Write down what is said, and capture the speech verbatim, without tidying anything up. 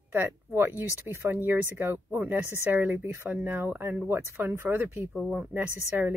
That what used to be fun years ago won't necessarily be fun now, and what's fun for other people won't necessarily